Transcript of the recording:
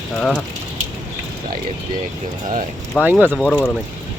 হ্যাঁ। দেখ রে ভাই। বাইং মাছ বড় বড় নাকি?